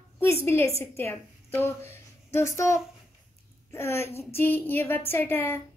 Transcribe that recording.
Quiz भी ले सकते हैं। तो दोस्तों जी ये वेबसाइट है।